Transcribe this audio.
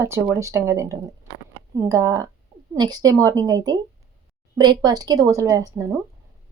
పచ్చివి కూడా ఇష్టంగా తింటుంది. ఇంకా next day morning అయితే బ్రేక్ఫాస్ట్కి దోశలు వేస్తున్నాను.